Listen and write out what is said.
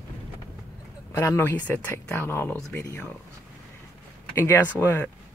But I know he said, take down all those videos. And guess what?